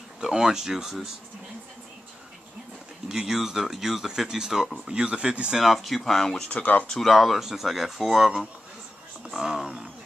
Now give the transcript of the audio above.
The orange juices. You use the 50 cent off coupon, which took off $2 since I got four of them.